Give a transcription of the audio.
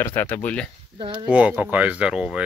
Рта-то были. Да, о, какая здоровая.